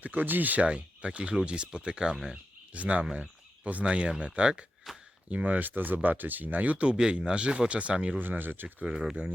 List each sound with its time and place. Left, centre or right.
0.0 s speech: right; by 2.4 s centre
2.7 s speech: right
4.9 s a sound: centre
5.3 s speech: right
5.5 s speech: right
6.9 s speech: centre
8.2 s speech: right
8.8 s speech: centre